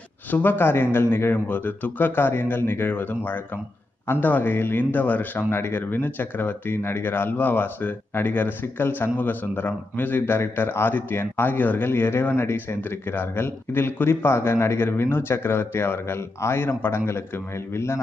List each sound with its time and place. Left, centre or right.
0.3 s a man's voice: left